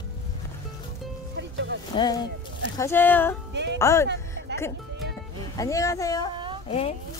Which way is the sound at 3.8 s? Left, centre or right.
Centre.